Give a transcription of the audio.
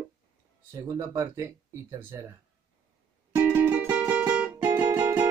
Segunda parte y tercera.